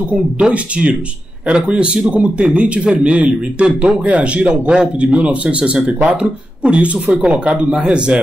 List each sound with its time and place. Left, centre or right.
0.1 s a man's voice: right
7.8 s a man's voice: right